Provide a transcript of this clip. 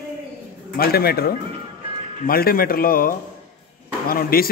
మల్టీమీటర్లో మనం డీసీ.